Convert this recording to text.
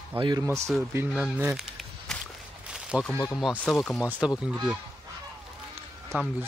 Ayırması bilmem ne. Bakın bakın masta bakın, masta bakın gidiyor. Tam göz.